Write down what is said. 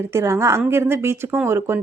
நிறுத்திடுறாங்க. அங்கேருந்து பீச்சுக்கும் ஒரு கொஞ்சம்.